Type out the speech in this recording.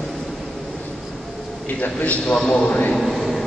E da questo amore.